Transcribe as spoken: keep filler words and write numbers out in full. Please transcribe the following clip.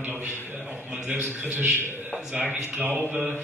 Glaube ich, auch mal selbstkritisch sagen, ich glaube,